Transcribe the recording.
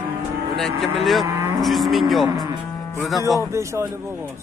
12 million 300 mingga olibdi. Pulidan Yo'q, 5 oylik bo'g'oz.